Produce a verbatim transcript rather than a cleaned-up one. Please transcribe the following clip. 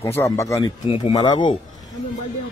Konsa, m pa ka ni pou pou mal avè w.